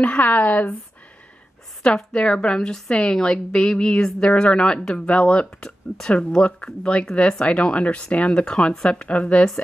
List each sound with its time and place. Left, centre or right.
0.0 s speech: left
2.0 s a woman's voice: centre